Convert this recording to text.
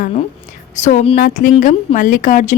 Somnath Lingam, Mallikarjuna.